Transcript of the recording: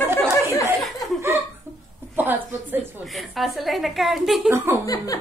Passport size photo. అసలైన candy.